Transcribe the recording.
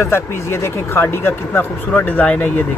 तक पीस। ये देखें खाड़ी का कितना खूबसूरत डिज़ाइन है, ये देखें।